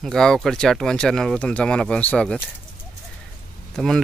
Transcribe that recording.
गावाकडच्या आठवण चॅनलवर तुमचं मनापासून स्वागत. तर.